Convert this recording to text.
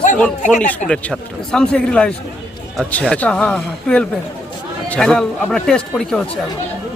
কোন কোন স্কুলের ছাত্র? Samsi এগ্রিল high school. আচ্ছা। হ্যাঁ, 12-এর। আচ্ছা। ফাইনাল আপনার টেস্ট পরীক্ষা হচ্ছে এখন।